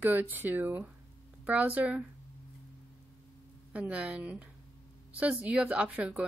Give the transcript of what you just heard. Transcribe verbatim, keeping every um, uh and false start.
Go to browser, and then it says you have the option of going.